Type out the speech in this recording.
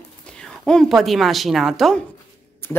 Un po' di macinato.